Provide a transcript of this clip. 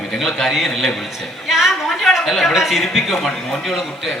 നിങ്ങൾ കരിയനല്ലേ വിളിച്ചേ? ഞാൻ മോന്റെ അല്ല, ഇവിടെ ചിരിപ്പിക്കോ മോന്റെ കുറ്റ.